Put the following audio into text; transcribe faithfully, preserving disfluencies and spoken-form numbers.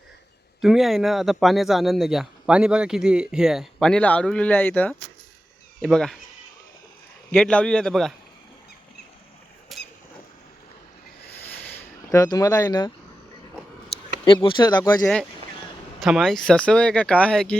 तुम्ही आहे ना आता पाण्याचा आनंद घ्या. पाणी बघा किती हे आहे, पाणीला अडवलेलं आहे इथं. हे बघा, गेट लावलेलं आहे बघा. तर तुम्हाला आहे ना एक गोष्ट दाखवायची आहे. थांबा, ससव आहे का काय आहे की.